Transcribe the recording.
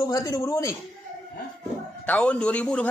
2021 22 ni. Tahun 2021.